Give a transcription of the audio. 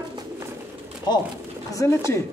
Xo'p, qizilichi?